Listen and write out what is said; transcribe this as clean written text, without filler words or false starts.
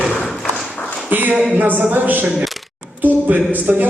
І на завершення тут би стояв.